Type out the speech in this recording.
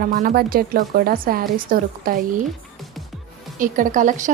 మన బడ్జెట్లో కూడా శారీస్ దొరుకుతాయి. ఇక్కడ కలెక్షన్.